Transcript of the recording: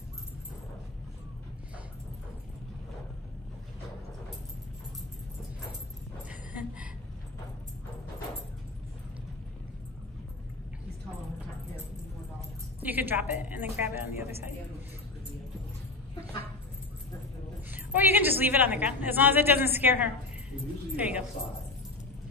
He's taller than you. More dollars. You could drop it and then grab it on the other side. Or you can just leave it on the ground, as long as it doesn't scare her. There you go.